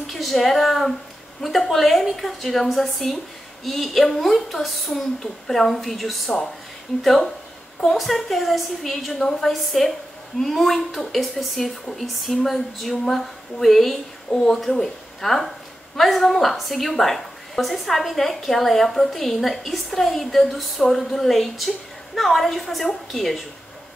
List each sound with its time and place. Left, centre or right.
0.0 s a woman's voice: centre
12.9 s a woman's voice: centre
14.3 s a woman's voice: centre